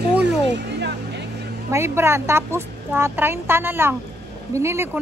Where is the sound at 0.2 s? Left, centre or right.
Right.